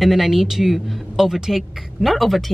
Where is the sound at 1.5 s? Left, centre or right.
Centre.